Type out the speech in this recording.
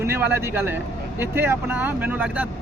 والا دی گل ہے، ایتھے اپنا مینوں لگدا۔